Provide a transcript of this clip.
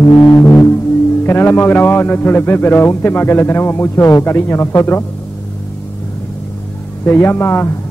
Que no lo hemos grabado en nuestro LP, pero es un tema que le tenemos mucho cariño nosotros. Se llama.